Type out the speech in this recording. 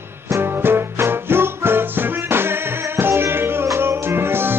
You brought sweetness to the loneliness.